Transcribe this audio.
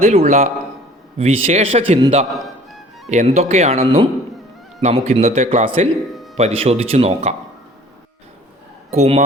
അതിലുള്ള വിശേഷ ചിന്ത എന്തൊക്കെയാണെന്നും നമുക്കിന്നത്തെ ക്ലാസ്സിൽ പരിശോധിച്ചു നോക്കാം.